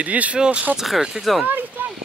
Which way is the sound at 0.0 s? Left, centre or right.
Right.